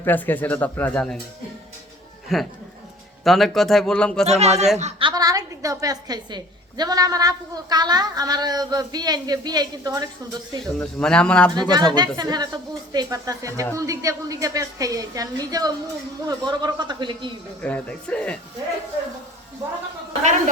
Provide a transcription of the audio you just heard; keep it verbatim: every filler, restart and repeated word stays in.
পেঁয়াজ খেয়েছে, এটা তো আপনারা জানেন। হ্যাঁ, তো অনেক কথাই বললাম কথার মাঝে। আবার আরেক দিক দিয়েও পেঁয়াজ খাইছে, যেমন আমার আপু কালা, আমার বিয়ে বিয়ে কিন্তু অনেক সুন্দর ছিল। সুন্দর, মানে আমার আব্বুর কথা বলতেছে। দেখছেন হ্যাঁ তো বুঝতেই পারতাছেন যে কোন দিক দিয়ে কোন দিক দিয়ে পেঁয়াজ খাইয়েছে। আর নিজে মুখে বড় বড় কথা কইলে কি হইবে? হ্যাঁ, দেখছেন। কারণ।